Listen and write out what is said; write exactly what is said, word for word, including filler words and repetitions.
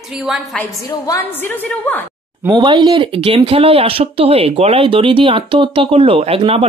Three one five zero one zero zero one. মোবাইলের game খেলায় আসক্ত হয়ে গলায় দড়ি দিয়ে আত্মহত্যা করল এক নাবালক।